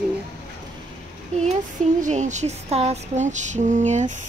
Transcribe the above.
E assim, gente, está as plantinhas.